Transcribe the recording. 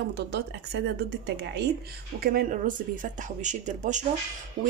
مضادات اكسده ضد التجاعيد، وكمان الرز بيفتح وبيشد البشرة.